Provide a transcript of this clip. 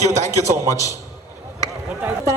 You, thank you so much.